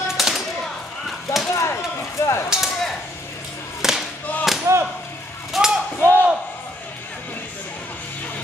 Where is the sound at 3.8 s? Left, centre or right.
Centre.